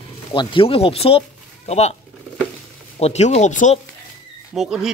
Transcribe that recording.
Còn thiếu cái hộp xốp các bạn, còn thiếu cái hộp xốp. Một con.